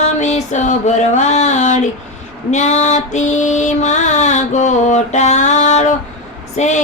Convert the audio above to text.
સો ભરવાડી, જ્ઞાતિમાં ગોટાળો.